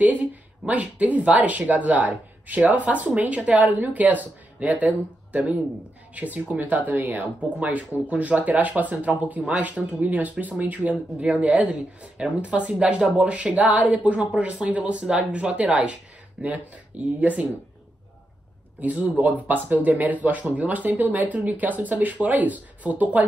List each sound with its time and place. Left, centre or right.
0.0 s speech: right
18.8 s speech: right